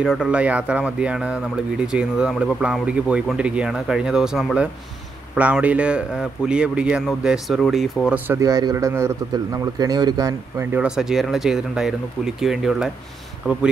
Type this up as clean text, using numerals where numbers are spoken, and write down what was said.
ിലോട്ടുള്ള യാത്രാ മധ്യയാണ് നമ്മൾ വീഡിയോ ചെയ്യുന്നത്. നമ്മളിപ്പോൾ പ്ലാമുടിക്ക് പോയിക്കൊണ്ടിരിക്കുകയാണ്. കഴിഞ്ഞ ദിവസം നമ്മൾ പ്ലാമുടിയിൽ പുലിയെ പിടിക്കുക എന്ന ഉദ്ദേശത്തോടുകൂടി ഈ ഫോറസ്റ്റ് അധികാരികളുടെ നേതൃത്വത്തിൽ നമ്മൾ കെണിയൊരുക്കാൻ വേണ്ടിയുള്ള സജ്ജീകരണങ്ങൾ ചെയ്തിട്ടുണ്ടായിരുന്നു പുലിക്ക് വേണ്ടിയുള്ള. അപ്പോൾ പുലി.